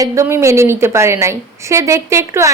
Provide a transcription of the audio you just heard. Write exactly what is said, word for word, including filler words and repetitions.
একদমই মেনে নিতে পারে নাই। সে দেখতে একটু।